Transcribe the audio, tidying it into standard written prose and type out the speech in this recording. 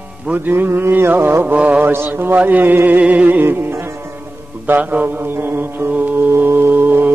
Bu dünya başıma dar oldu.